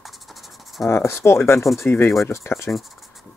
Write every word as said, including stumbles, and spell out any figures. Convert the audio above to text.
Uh, a sport event on T V, we're just catching.